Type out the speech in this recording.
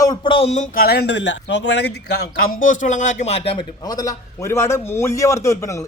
ഉൾപ്പെടെ ഒന്നും കളയേണ്ടതില്ല. നമുക്ക് വേണമെങ്കിൽ കമ്പോസ്റ്റ് വളങ്ങളാക്കി മാറ്റാൻ പറ്റും. അത് മാത്രമല്ല ഒരുപാട് മൂല്യവർദ്ധിത ഉൽപ്പന്നങ്ങൾ.